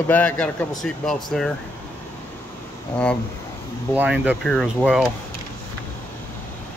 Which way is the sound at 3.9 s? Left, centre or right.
Centre.